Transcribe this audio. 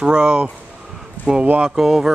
Row, we'll walk over.